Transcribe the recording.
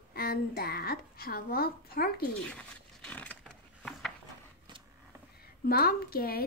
and Dad have a party. Mom gave